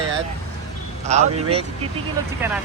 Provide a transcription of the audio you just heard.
हा विवेक. किती kilo chicken?